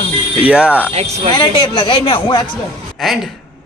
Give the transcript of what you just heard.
या मैंने टेप लगाई, मैं हूँ एक्सपर्ट। एंड।